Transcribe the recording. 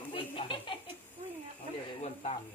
อ้วนตาม เขาเรียกไอ้อ้วนตาม